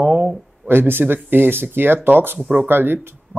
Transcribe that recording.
O herbicida esse aqui é tóxico para o eucalipto,